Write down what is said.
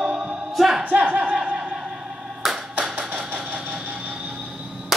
Cha! Cha!